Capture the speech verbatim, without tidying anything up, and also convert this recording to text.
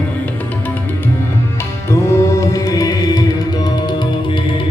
توہے توہے۔